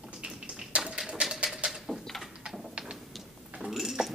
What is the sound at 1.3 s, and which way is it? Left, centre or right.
Bird, right.